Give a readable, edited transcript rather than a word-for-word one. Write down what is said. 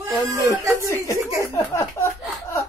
Tandoori chicken.